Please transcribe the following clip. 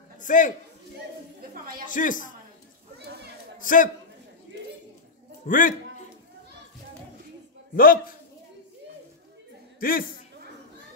5, 6, 7, 8, 9, 10.